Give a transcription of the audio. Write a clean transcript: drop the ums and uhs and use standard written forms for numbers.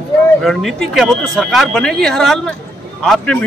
रणनीति क्या, वो तो सरकार बनेगी हर हाल में। आपने।